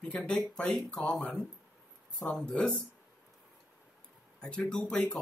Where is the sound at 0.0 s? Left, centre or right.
Centre.